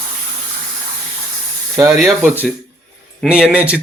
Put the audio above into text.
சரியா போச்சு. இன்னும் எண்ணெய்.